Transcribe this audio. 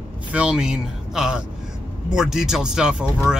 Filming more detailed stuff over